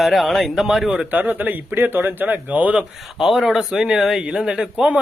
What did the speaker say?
ஆனா இந்த மாதிரி ஒரு தருணத்துல இப்படியே தொடர்ந்துச்சுன்னா கௌதம் அவரோட சுயநினைவை இழந்துட்டு கோமா.